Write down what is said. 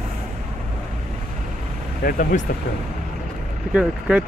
Это выставка. Какая-то.